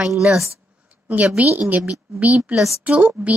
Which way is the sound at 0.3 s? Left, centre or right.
Right.